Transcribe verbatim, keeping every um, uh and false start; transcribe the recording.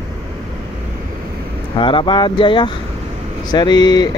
Harapan Jaya seri.